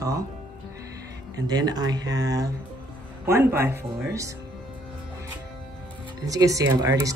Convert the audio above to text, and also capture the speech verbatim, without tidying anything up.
Tall. And then I have one by fours. As you can see, I've already